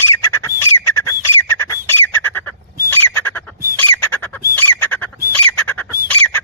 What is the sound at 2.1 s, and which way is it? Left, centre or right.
Bird, centre.